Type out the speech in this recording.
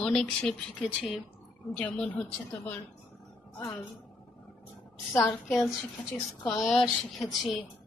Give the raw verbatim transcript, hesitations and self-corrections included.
অনেক শেপ শিখেছি, যেমন হচ্ছে তোমার সার্কেল শিখেছি, স্কয়ার শিখেছি।